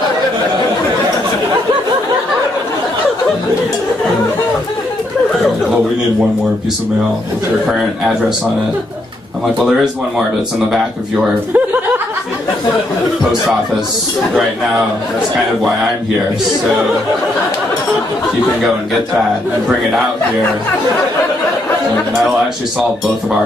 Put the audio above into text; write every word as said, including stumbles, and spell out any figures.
And, well, we need one more piece of mail with your current address on it. I'm like, well, there is one more, but it's in the back of your post office right now. That's kind of why I'm here. So if you can go and get that and bring it out here, then that'll actually solve both of our